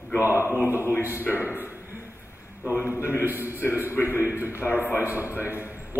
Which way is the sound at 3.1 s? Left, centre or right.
Right.